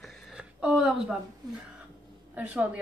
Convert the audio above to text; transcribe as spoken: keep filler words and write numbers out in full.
Oh, that was bad. I just swallowed the